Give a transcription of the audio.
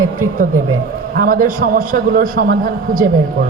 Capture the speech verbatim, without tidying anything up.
নেতৃত্ব দেবে, আমাদের সমস্যাগুলোর সমাধান খুঁজে বের করবে।